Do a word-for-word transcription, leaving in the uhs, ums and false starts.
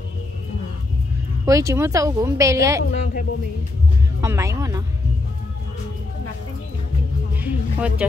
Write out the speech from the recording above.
Ui chỉ muốn tao cũng bê liền. Họ máy mà nó. Tôi.